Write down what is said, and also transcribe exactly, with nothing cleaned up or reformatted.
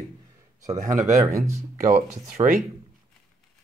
So the Hanoverians go up to three.